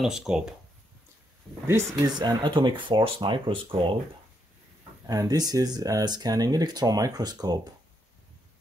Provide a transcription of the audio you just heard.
Nanoscope. This is an atomic force microscope, and this is a scanning electron microscope.